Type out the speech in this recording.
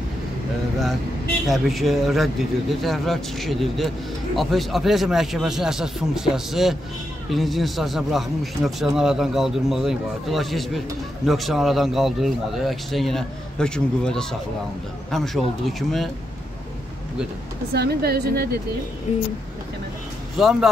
Və təbii ki, rədd edildi, təkrar çıxış edildi. Apellyasiya məhkəməsinin əsas funksiyası birinci instansiya buraxılmış nöqsanı aradan qaldırmaqdan ibarətdir. Lakin heç bir nöqsan aradan qaldırılmadı. Əksinə yenə hökm qüvvədə saxlanıldı. Həmişə olduğu kimi bu qədər. Zamin bəy özü nə dedi məhkəmədə? Zamin bəy.